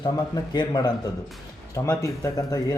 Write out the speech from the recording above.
ಸ್ಟಮಕ್ನ care ಮಾಡೋಂಥದ್ದು, ಸ್ಟಮಕ್ಲಿರ್ತಕ್ಕಂಥ ಏನು.